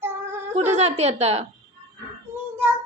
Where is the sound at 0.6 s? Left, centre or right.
Right.